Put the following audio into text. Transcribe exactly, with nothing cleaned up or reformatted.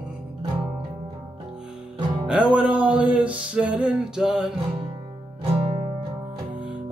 And when all is said and done,